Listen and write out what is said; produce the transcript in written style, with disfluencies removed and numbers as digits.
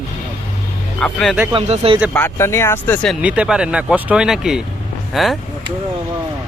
আপনি দেখলাম চাচা এই যে বাটটা নিয়ে আসতেছেন, নিতে পারেন না, কষ্ট হয় নাকি? হ্যাঁ।